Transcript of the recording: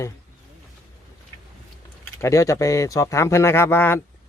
ก็เดี๋ยวจะไปสอบถามเพิ่นนะครับว่า